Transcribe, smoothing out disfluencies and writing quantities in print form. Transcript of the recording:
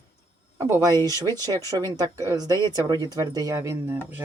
А буває і швидше, якщо він так здається, вроді твердий, а він вже.